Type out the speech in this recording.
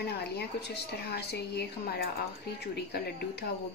बना लिया कुछ इस तरह से। ये हमारा आखिरी चूरी का लड्डू था, वो।